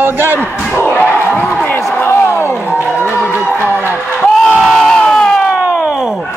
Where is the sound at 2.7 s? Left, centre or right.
Left.